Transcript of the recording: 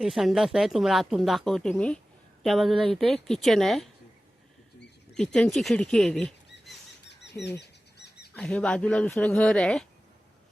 हे संडास आहे, तुम्हाला आतून दाखवते मी. त्या बाजूला इथे किचन आहे, किचनची खिडकी आहे ती. हे बाजूला दुसरं घर आहे.